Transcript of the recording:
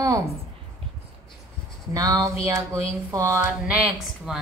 Now we are going for next one.